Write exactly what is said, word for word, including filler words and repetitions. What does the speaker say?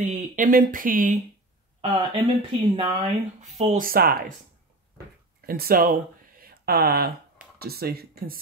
The M M P, uh, M M P nine full size. And so, uh, just so you can